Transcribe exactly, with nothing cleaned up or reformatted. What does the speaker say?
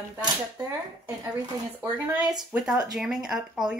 Back up there, and everything is organized without jamming up all your